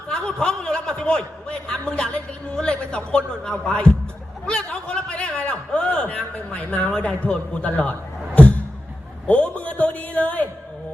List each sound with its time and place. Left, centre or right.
0.1 s a man's voice: centre
4.4 s a sound: centre
7.3 s a man's voice: left
9.2 s a man's voice: centre